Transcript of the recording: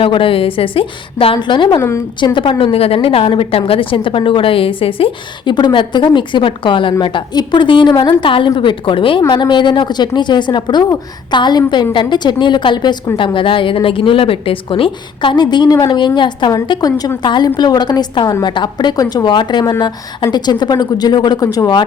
కూడా వేసేసి దాంట్లోనే మనం చింతపండు ఉంది కదండి, నానబెట్టాం కదా, చింతపండు కూడా వేసేసి ఇప్పుడు మెత్తగా మిక్సీ పట్టుకోవాలన్నమాట. ఇప్పుడు దీన్ని మనం తాలింపు పెట్టుకోవడమే. మనం ఏదైనా ఒక చట్నీ చేసినప్పుడు తాలింపు ఏంటంటే చట్నీలు కలిపేసుకుంటాం కదా ఏదైనా గిన్నెలో పెట్టేసుకొని. కానీ దీన్ని మనం ఏం చేస్తామంటే కొంచెం తాలింపులో ఉడకనిస్తాం అనమాట. అప్పుడే కొంచెం వాటర్ ఏమన్నా అంటే చింతపండు గుజ్జులో కూడా కొంచెం వాటర్.